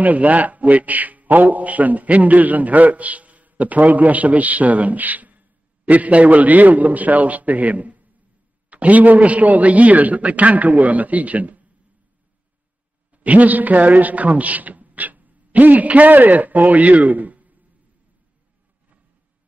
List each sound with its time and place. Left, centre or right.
0.0 s a man's voice: right
13.1 s a man's voice: right